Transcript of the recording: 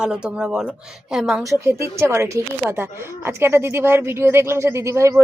ভালো তোমরা বলো? হ্যাঁ, মাংস খেতে ইচ্ছে করে, ঠিকই কথা। আজকে একটা দিদিভাইয়ের ভিডিও দেখলাম, সে দিদিভাই।